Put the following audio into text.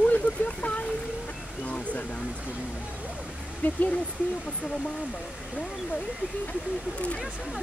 Oi, kokie faini. No, I sat down yesterday. Bet jie nespėjo pas savo mamą. Blemba, eikit, eikit, eikit, eikit.